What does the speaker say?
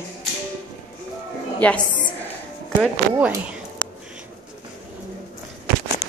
Yes. Good boy.